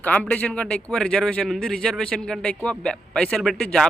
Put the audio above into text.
Competition కంటే ఎక్కువ reservation ఉంది. రిజర్వేషన్ కంటే ఎక్కువ పైసలు పెట్టి జాబ్.